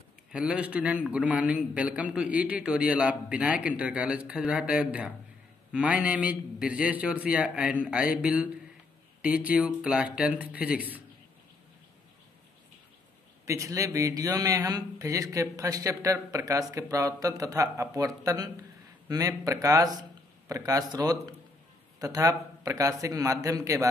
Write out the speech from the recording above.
Hello student, good morning. Welcome to e tutorial of Vinayak inter college Khajuraho Ayodhya. My name is Brijesh Chaurasia and I will teach you class 10th physics. पिछले video में हम physics के first chapter प्रकाश के परावर्तन तथा अपवर्तन में प्रकाश, प्रकाश स्रोत तथा प्रकाशिक माध्यम के बारे।